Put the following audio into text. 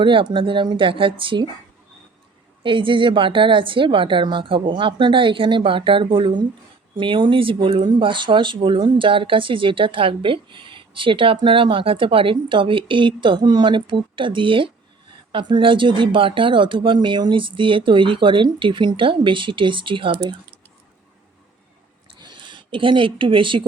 করে আপনাদের আমি দেখাচ্ছি। এই যে যে বাটার আছে, বাটার মাখাবো। আপনারা এখানে বাটার বলুন, মেয়োনিজ বলুন বা সস বলুন, যার কাছে যেটা থাকবে সেটা আপনারা মাখাতে পারেন। তবে এই তো মানে পুরটা দিয়ে আপনারা যদি বাটার অথবা মেয়োনিজ দিয়ে তৈরি করেন, টিফিনটা বেশি টেস্টি হবে। এখানে একটু বেশি।